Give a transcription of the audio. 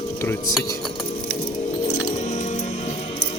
30.